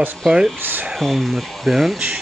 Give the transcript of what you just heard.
Pipes on the bench.